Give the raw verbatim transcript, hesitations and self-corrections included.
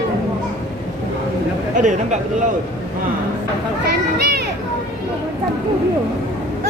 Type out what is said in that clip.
Ada nampak kuda laut? Ha. Cantik. Cantik dia.